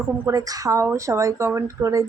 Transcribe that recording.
এরকম করে খাও সবাই কমেন্ট করে।